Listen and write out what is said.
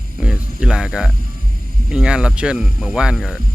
มื้ออีหลาก็มีงานรับเชิญเมื่อวานก็